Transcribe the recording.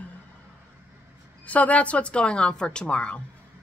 So that's what's going on for tomorrow.